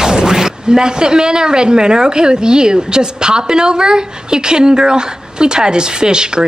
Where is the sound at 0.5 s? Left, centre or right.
Right.